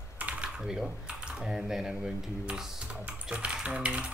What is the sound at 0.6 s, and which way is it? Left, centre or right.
Speech, centre.